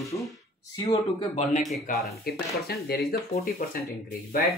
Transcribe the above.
CO2 के बढ़ने के कारण कितना percent, there is the 40% increase. Bad.